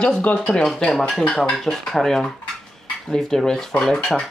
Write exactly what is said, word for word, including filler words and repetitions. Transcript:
Just got three of them. I think I will just carry on, leave the rest for later.